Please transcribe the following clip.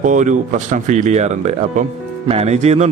ഒരു പ്രശ്നം ഫീൽ ചെയ്യാറുണ്ട്. അപ്പം മാനേജ് ചെയ്യുന്നുണ്ട്.